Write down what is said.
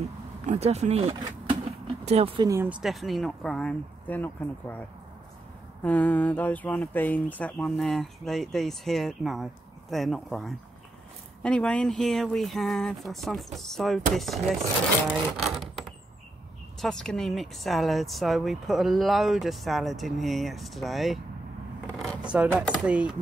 I definitely, delphinium's definitely not growing. They're not going to grow. Those runner beans, that one there, these here, no, they're not growing. Anyway, in here we have, I sowed this yesterday, Tuscany mixed salad. So we put a load of salad in here yesterday. So that's the